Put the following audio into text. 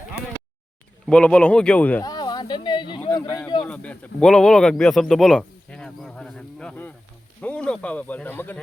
બોલો બોલો, શું કેવું છે? બોલો બોલો, કાંઈક બે શબ્દ બોલો. હું નો ફાવે બોલતા મગન.